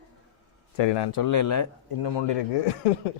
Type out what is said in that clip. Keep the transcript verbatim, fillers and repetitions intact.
சரி, நான் சொல்ல இல்லை, இன்னும் ஒன்று இருக்கு.